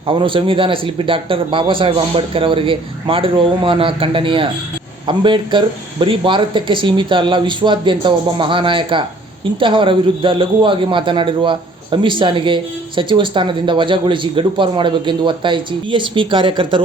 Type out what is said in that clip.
ಅವನು ಸಂವಿಧಾನ ಶಿಲ್ಪಿ ಡಾಕ್ಟರ್ ಬಾಬಾ ಸಾಹೇಬ್ ಅಂಬೇಡ್ಕರ್ ಅವರಿಗೆ ಮಾಡಿರುವ ಅವಮಾನ ಖಂಡನೀಯ. ಅಂಬೇಡ್ಕರ್ ಬರೀ ಭಾರತಕ್ಕೆ ಸೀಮಿತ ಅಲ್ಲ, ವಿಶ್ವಾದ್ಯಂತ ಒಬ್ಬ ಮಹಾನಾಯಕ. ಇಂತಹವರ ವಿರುದ್ಧ ಲಘುವಾಗಿ ಮಾತನಾಡಿರುವ ಅಮಿತ್ ಶಾನಿಗೆ ಸಚಿವ ಸ್ಥಾನದಿಂದ ವಜಾಗೊಳಿಸಿ ಗಡೀಪಾರು ಮಾಡಬೇಕೆಂದು ಒತ್ತಾಯಿಸಿ ಬಿಎಸ್ಪಿ ಕಾರ್ಯಕರ್ತರು.